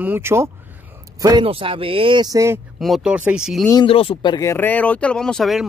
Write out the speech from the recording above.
Mucho. Frenos ABS, motor 6 cilindros, super guerrero. Ahorita lo vamos a ver.